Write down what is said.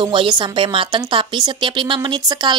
Tunggu aja sampai mateng, tapi setiap 5 menit sekali.